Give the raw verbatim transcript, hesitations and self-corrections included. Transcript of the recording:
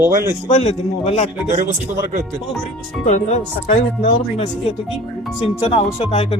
Mobile mobile येते, mobile. घरी बसून तुम्हाला कळते? हो, घरी बसून कळतं. सकाळी उठल्यावर मेसेज येतो की सिंचन आवश्यक आहे का.